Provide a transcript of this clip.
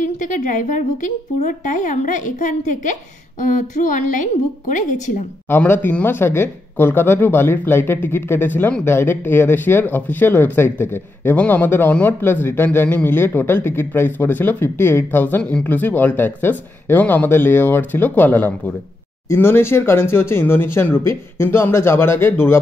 থেকে driver booking পুরোটাই আমরা এখান থেকে থ্রু অনলাইন বুক করে গেছিলাম। আমরা 3 মাস আগে কলকাতা টু বালির ফ্লাইটের টিকিট কেটেছিলাম ডাইরেক্ট এয়ার এশিয়ার অফিসিয়াল ওয়েবসাইট থেকে এবং আমাদের onward plus return journey মিলিয়ে total ticket price পড়েছিল 58,000 inclusive all taxes এবং আমাদের লে ওভার ছিল কুয়ালালামপুরে। ইন্দোনেশিয়ার কারেন্সি হচ্ছে ইন্দোনেশিয়ান রুপি, কিন্তু আমরা যাবার আগে দুর্গা।